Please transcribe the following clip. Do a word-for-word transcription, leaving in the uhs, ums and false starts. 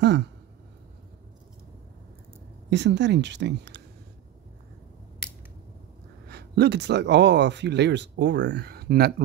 Huh. Isn't that interesting? Look, it's like, oh, a few layers over. Not.